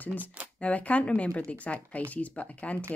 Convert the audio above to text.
Now I can't remember the exact prices, but I can tell